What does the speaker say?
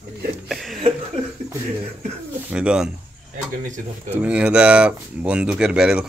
মিলন, তুমি হলা বন্দুকের ব্যারেল।